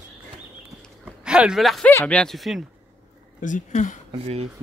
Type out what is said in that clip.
Ah, je vais la refaire. Ah bien, tu filmes. Vas-y.